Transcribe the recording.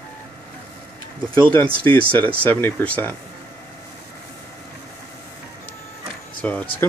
The fill density is set at 70%. So it's going